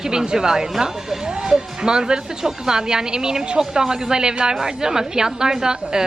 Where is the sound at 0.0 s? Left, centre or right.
Right.